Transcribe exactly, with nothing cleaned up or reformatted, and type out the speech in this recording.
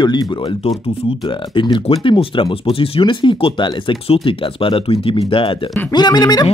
Libro, el Tortu Sutra, en el cual te mostramos posiciones jicotales exóticas para tu intimidad. Mira, mira, mira.